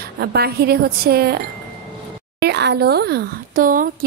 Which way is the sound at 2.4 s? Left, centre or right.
Right.